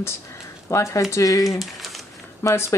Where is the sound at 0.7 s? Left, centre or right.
Left.